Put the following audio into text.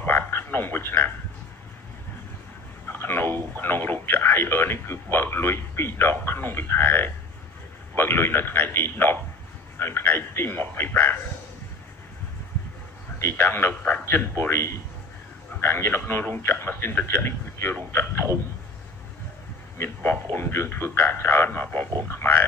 បាតក្នុងមួយឆ្នាំ។ ក្នុងរោងចក្រ Haier នេះគឺបើកលុយ2ដងក្នុងមួយខែ បើកលុយនៅថ្ងៃទី10និងថ្ងៃទី25។ ទីតាំងនៅប្រាជីនបុរី។ ការងារនៅក្នុងរោងចក្រម៉ាស៊ីនត្រជាក់នេះគឺជារោងចក្រធំ មានបងប្អូនយើងធ្វើការច្រើន បងប្អូនខ្មែរ។